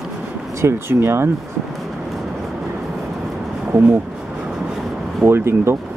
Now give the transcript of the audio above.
제일 중요한 고무 몰딩도.